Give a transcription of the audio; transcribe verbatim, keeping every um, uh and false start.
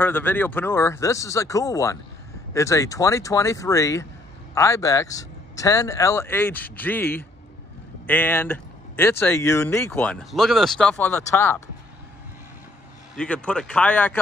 The Videopreneur, this is a cool one. It's a twenty twenty-three Ibex ten L H G, and it's a unique one. Look at the stuff on the top. You can put a kayak